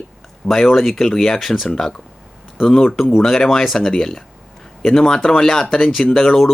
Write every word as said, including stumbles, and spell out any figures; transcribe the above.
Biological reactions ഉണ്ടാക്കും. അതൊന്നും ഒട്ടും ഗുണകരമായ സംഗതിയല്ല. എന്ന് മാത്രമല്ല, അത്തരം ചിന്തകളോട്.